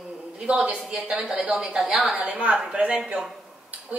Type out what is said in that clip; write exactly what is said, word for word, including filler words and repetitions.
Rivolgersi direttamente alle donne italiane, alle madri. Per esempio, qui